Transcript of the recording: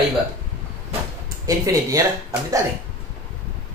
Infinity ஏன்னா அப்படித்தானே?